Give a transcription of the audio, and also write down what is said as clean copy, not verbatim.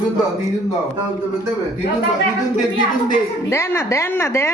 দিদুন দাও, দিদুন দাও, দিদুন দাও, দিদুন দে, দিদুন দে। দেন না, দেন না, দেন।